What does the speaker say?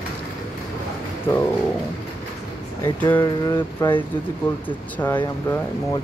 তো এটার প্রাইস যদি বলতে চাই আমরা, মোবাইল।